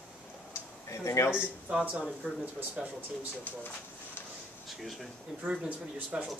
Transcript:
Anything else? What are your thoughts on improvements with special teams so far? Excuse me? Improvements with your special